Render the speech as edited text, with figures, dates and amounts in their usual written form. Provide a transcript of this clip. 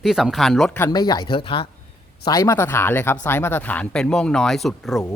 ที่สำคัญรถคันไม่ใหญ่เทอะทะ ไซส์มาตรฐานเลยครับ ไซส์มาตรฐานเป็นโม่งน้อยสุดหรู